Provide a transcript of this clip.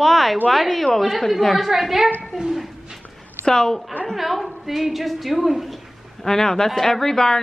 Why? Why do you always put it there? But if the door's right there, then So I don't know. They just do. I know, that's every barn.